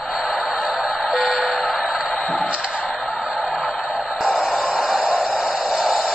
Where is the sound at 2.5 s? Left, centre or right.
Centre.